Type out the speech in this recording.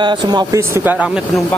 Semua bis juga ramai penumpang.